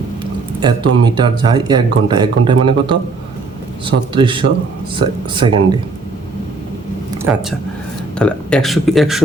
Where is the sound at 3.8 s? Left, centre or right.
Centre.